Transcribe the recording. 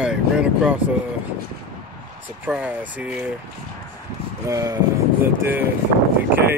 Alright, ran across a surprise here. Up there, the K.